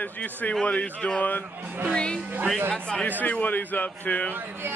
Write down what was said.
You see what he's doing. 3. You see what he's up to.